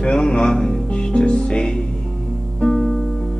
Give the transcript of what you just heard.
Too much to see.